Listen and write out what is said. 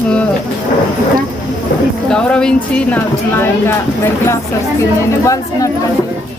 గౌరవించి నా యొక్క మెడికల్ ఆఫీసర్స్కి నేను ఇవ్వాల్సినటువంటి.